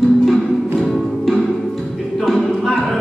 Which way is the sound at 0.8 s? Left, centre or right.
Centre.